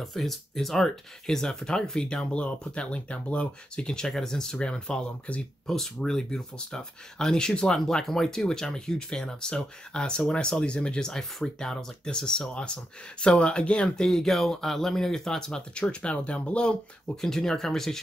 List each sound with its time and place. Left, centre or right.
0.0 s speech: centre
2.3 s speech: left
5.7 s speech: centre; by 16.7 s left
17.2 s speech: centre